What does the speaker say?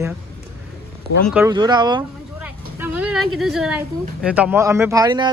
કોમ કરવું જોર આવો. તમે મેં કીધું જોરાય તું. એ તમે અમે ફાડી ના.